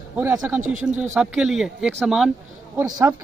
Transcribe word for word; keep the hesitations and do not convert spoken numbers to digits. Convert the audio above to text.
और ऐसा कॉन्स्टिट्यूशन जो सबके लिए एक समान और सब।